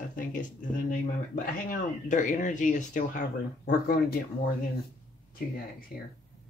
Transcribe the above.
I think is the name of it. But hang on, their energy is still hovering. We're going to get more than 2 decks here.